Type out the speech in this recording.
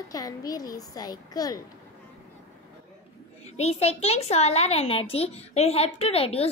Can be recycled. Recycling solar energy will help to reduce